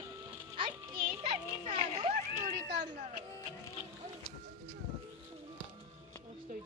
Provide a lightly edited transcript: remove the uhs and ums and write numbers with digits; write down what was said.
アッキー、さっきさ、どうやって降りたんだろう。押しといて。